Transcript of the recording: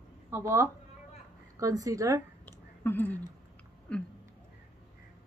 अब कन्सिलर।